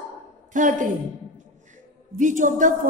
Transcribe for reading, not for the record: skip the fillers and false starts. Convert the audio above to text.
13. Which of the